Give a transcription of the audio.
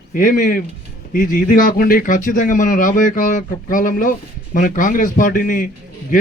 ఏమి ఇది కాకుండా ఖచ్చితంగా మనం రాబోయే కాలంలో మన కాంగ్రెస్ పార్టీని.